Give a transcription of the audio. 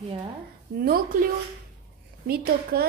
Núcleo, mitocôndria.